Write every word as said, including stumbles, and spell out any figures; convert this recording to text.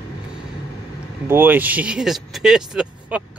Boy, she is pissed the fuck